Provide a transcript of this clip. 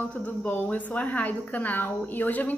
Tudo bom? Eu sou a Rai do canal e hoje eu vim